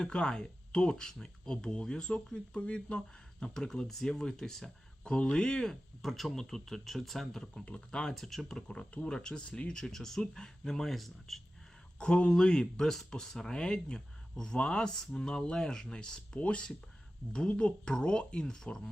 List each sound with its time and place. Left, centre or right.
0.0 s speech: centre
6.0 s speech: centre
7.6 s speech: centre
11.9 s speech: centre